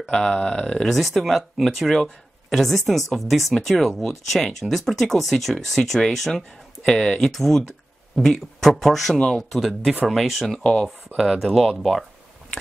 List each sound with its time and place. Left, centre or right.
0.1 s speech: centre
0.9 s speech: centre
10.6 s speech: centre
11.1 s speech: centre